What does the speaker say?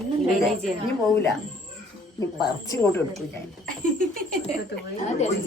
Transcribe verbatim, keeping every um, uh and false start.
ഇനി പോവില്ല, ഇനി പറിച്ചിങ്ങോട്ട് എടുക്കും ഞാൻ.